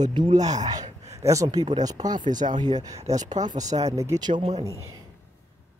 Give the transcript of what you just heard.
Do lie. There's some people that's prophets out here that's prophesying to get your money.